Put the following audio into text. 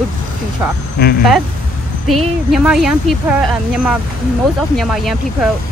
Future. But the Myanmar young people, most of Myanmar young people.